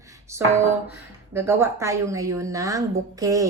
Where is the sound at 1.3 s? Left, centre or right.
Centre.